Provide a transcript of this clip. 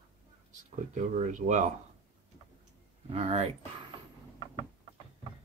It's clicked over as well. All right.